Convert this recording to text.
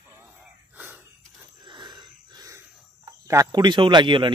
କାକୁଡ଼ି ସବୁ ଲାଗିଗଲାଣି।